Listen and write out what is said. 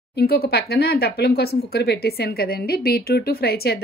ఇంకొక పక్కన దప్పలం కోసం కుక్కర్ పెట్టేశాను కదండి. బీట్రూట్ ఫ్రై చేద్దాం.